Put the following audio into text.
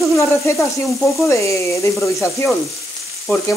Es una receta así un poco de improvisación, porque